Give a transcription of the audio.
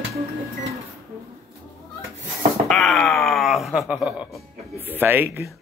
Ah! Fag?